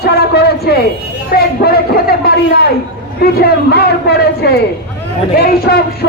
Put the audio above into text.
ছাড়া করেছে, পেট ভরে খেতে পারি নাই, পিঠে মার পড়েছে, এইসব।